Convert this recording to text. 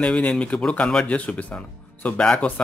అనేవి నేను మీకు ఇప్పుడు కన్వర్ట్ చేసి చూపిస్తాను. సో బ్యాక్ వస్తాను.